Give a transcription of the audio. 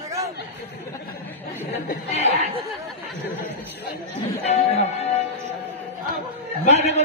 बाबा।